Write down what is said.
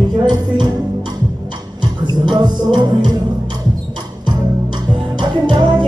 I feel, 'cause your love's so real. I cannot.